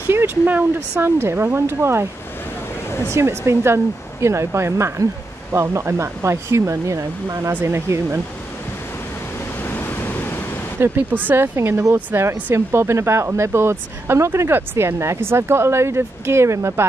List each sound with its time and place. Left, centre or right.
0.1 s speech: right
3.1 s speech: right
7.6 s speech: right
9.6 s waves: left
10.8 s speech: right